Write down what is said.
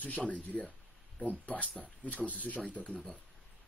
Nigeria. Dumb bastard. Which constitution are you talking about?